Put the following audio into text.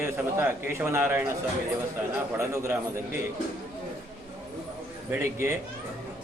ಸಮೇತ ಕೇಶವನಾರಾಯಣ ಸ್ವಾಮಿ ದೇವಸ್ಥಾನ, ಹೊಳಲು ಗ್ರಾಮದಲ್ಲಿ ಬೆಳಿಗ್ಗೆ.